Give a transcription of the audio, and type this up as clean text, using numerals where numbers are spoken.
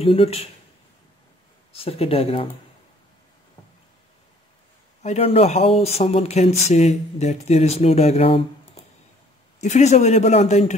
Unit circuit diagram. I don't know how someone can say that there is no diagram. If it is available on the internet.